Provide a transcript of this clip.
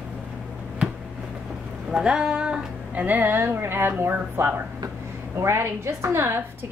La la. And then we're gonna add more flour. And we're adding just enough to